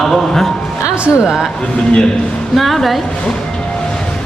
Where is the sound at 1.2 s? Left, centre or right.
Centre.